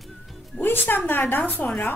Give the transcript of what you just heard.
Bu işlemlerden sonra